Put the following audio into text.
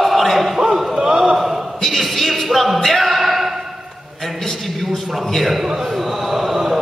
For him. He receives from there and distributes from here.